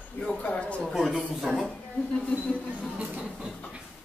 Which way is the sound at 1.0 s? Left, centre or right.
Centre.